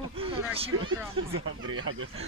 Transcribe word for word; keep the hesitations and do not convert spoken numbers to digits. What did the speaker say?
Полтора килограмма. За обряды.